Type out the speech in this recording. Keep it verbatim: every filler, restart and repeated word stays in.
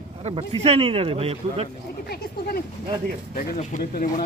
আরে পিছাই নেই রে ভাই একটু। প্যাকেজ করবে। ঠিক আছে।